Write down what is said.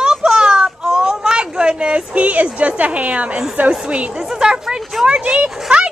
Pup. Oh my goodness, he is just a ham and so sweet. This is our friend Georgie. Hi,